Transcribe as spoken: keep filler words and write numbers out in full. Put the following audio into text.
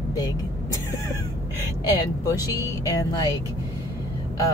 big and bushy and like